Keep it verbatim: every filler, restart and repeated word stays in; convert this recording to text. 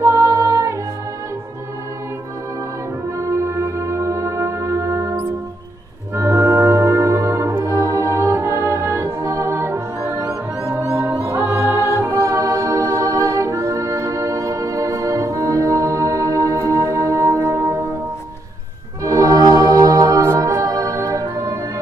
Gardens.